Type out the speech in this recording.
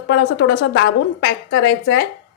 पण असं थोडंसं दाबून पॅक करायचं आहे.